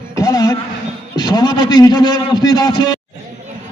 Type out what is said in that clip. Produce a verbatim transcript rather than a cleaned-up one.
খেলায় সভাপতি হিসেবে উপস্থিত আছে।